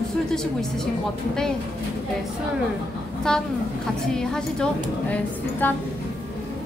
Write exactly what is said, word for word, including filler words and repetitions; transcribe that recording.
술 드시고 있으신 것 같은데, 네, 술 짠 같이 하시죠. 네, 술 짠.